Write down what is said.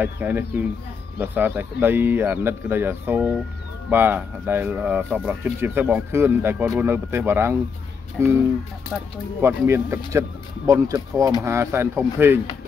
ថ្ងៃនេះគឺដោយសារតែក្តីអាណិតក្តីអាសូរ បាទ ដែលសប្បុរសជន ជាពិសេសបងធឿន ដែលគាត់រស់នៅប្រទេសបារាំង គឺគាត់មានទឹកចិត្តបុណ្យចិត្តធម៌មហាសែនធំធេង។